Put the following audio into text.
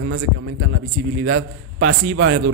Además de que aumentan la visibilidad pasiva.